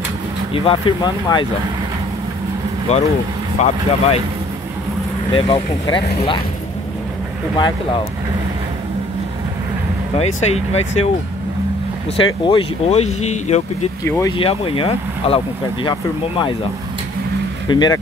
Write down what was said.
E vai firmando mais, ó. Agora o Fábio já vai levar o concreto lá, o marco lá, ó. Então é isso aí que vai ser hoje, eu acredito que hoje e amanhã. Olha lá, o concreto já firmou mais, ó. Primeira.